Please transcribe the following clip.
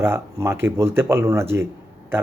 তারা মাকে বলতে পারল না যে তারা।